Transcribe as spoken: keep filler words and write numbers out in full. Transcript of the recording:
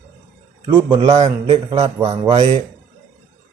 รูดบนล่างเลขนาคราชวางไว้